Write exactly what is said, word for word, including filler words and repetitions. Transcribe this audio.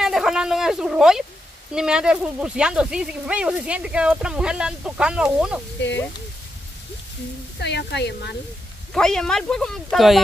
Ande jalando en su rollo, ni me ande buceando así, si feo se siente que a otra mujer le anda tocando a uno. Sí. Eso ya cae mal. Cae mal, pues como está.